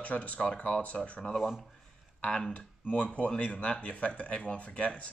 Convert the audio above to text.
Discard a card, search for another one. And more importantly than that, the effect that everyone forgets